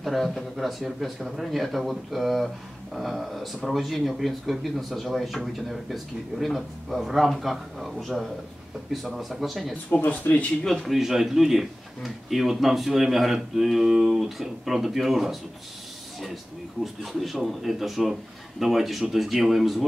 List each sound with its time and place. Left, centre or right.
0.0 s a man's voice: centre
9.8 s speech: left
10.6 s a man's voice: centre
11.0 s a man's voice: centre
16.8 s a man's voice: centre